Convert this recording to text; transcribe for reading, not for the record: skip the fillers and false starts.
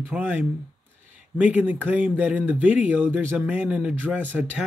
Prime, making the claim that in the video there's a man in a dress attacking.